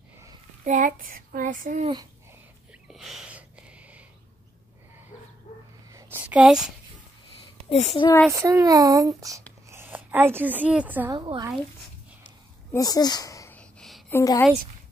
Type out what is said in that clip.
That's my cement. Guys, this is my cement. As you see, it's all white. This is, and guys,